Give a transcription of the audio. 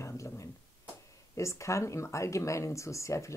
Behandlungen. Es kann im Allgemeinen zu sehr viel